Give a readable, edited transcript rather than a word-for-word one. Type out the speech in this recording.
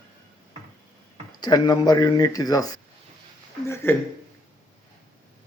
4 নম্বর ইউনিটে যাচ্ছে। দেখেন।